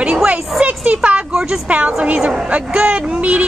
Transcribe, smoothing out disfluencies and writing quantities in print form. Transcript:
But he weighs 65 gorgeous pounds, so he's a good medium.